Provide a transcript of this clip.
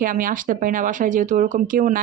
আমি আসতে পারি না বাসায়, যেহেতু ওরকম কেউ নাই।